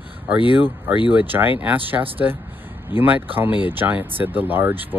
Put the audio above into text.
Are you a giant?" asked Shasta. "You might call me a giant," said the large